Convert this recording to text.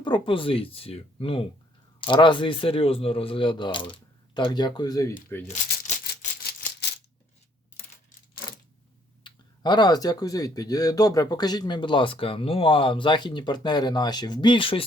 Пропозицію. Ну, а раз і серйозно розглядали. Так, дякую за відповіді. Гаразд, дякую за відповідь. Добре, покажіть мені, будь ласка, ну а західні партнери наші в більшості.